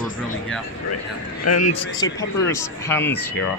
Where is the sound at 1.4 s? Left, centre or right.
Left.